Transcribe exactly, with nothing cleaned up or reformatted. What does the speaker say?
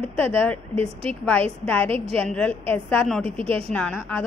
അടുത്തത് district wise direct general S R notification ആണ്. അത്.